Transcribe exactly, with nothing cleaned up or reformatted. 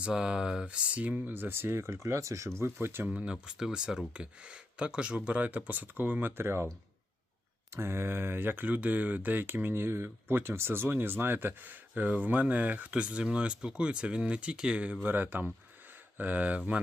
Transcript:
За всім, за всією калькуляцією, щоб ви потім не опустилися руки. Також вибирайте посадковий матеріал. Е, Як люди деякі мені потім в сезоні, знаєте, е, в мене хтось зі мною спілкується, він не тільки бере там, е, в мене.